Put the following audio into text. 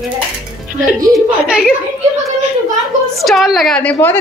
Stall लगा दें, बहुत।